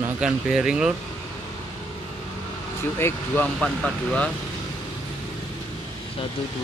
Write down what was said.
Menggunakan bearing lur QX 2442 1.